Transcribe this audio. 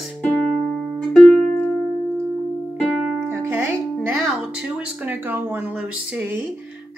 Okay, now 2 is going to go on low C.